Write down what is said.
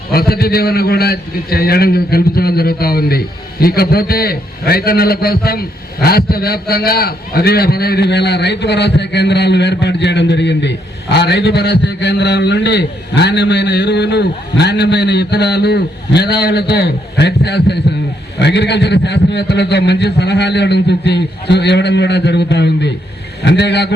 వసతి దీవెన కూడా చేయడం కల్పించడం జరుగుతూ ఉంది. ఇకపోతే రైతన్నల కోసం రాష్ట్ర వ్యాప్తంగా 15,000 రైతు భరోసా కేంద్రాలను ఏర్పాటు చేయడం జరిగింది. ఆ రైతు భరోసా కేంద్రాల నుండి నాణ్యమైన ఎరువులు, నాణ్యమైన విత్తనాలు, మేధావులతో, అగ్రికల్చర్ శాస్త్రవేత్తలతో మంచి సలహాలు ఇవ్వడం కూడా జరుగుతూ ఉంది. అంతేకాకుండా.